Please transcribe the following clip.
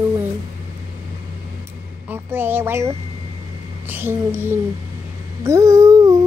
Doing? Changing. Go.